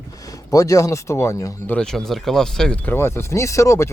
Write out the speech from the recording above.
По діагностуванню, до речі, он зеркала все відкривається. В ній все робить.